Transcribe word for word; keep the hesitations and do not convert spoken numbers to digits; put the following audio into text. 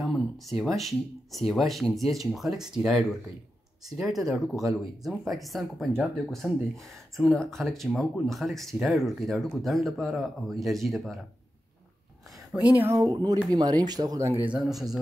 Common سیوا شي، سیوا شي، زیات شي، نو خلک سټیرایډ ورکوي. سټیرایډ ته د هډوکو غل وایي. زموږ پاکستان کو پنجاب دی کو سند دی، څومره خلک چې ما وکړو، نو خلک سټیرایډ ورکوي د هډوکو درد لپاره او الرجي لپاره. نو anyhow نورې بیمارۍ هم شته، خو د انګریزانو څخه زه.